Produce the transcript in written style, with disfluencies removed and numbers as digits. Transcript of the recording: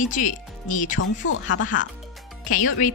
一句，你重复好不好？Can you